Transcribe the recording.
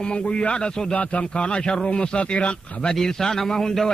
Guyyaadha sodaatan kaana sharru mustatiran kabadiinsaa nama hunda.